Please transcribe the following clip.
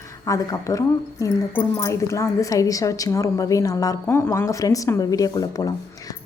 அதுக்கப்புறம் இந்த குருமா இதுக்கெலாம் வந்து சைட் டிஷ்ஷாக வச்சிங்கன்னா ரொம்பவே நல்லாயிருக்கும். வாங்க ஃப்ரெண்ட்ஸ், நம்ம வீடியோக்குள்ளே போகலாம்.